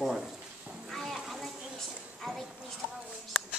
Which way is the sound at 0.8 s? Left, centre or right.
Centre.